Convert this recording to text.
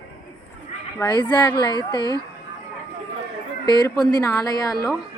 వైజాగ్లో అయితే పేరు పొందిన ఆలయాల్లో.